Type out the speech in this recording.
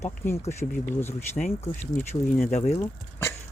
Компактненько, щоб їй було зручненько, щоб нічого їй не давило.